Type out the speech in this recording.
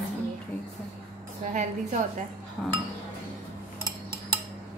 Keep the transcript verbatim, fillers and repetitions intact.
ठीक है। थोड़ा हेल्दी सा होता है। हाँ।